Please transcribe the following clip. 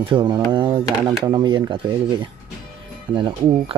Thường là nó giá 550 yên cả thuế quý vị. Cái này là UK.